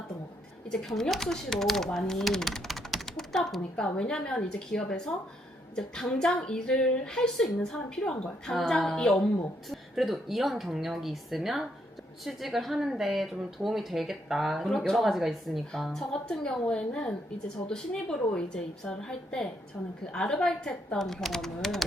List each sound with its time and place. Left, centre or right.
0.7 s a woman's voice: centre